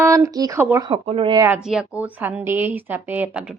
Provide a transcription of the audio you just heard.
কি খবৰ সকলোৰে? আজি আকৌ ছানডে হিচাপে এটা।